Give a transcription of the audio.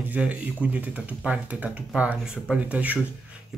Me disait, écoute, ne te tatoue pas, ne te tatoue pas, ne fais pas de telles choses.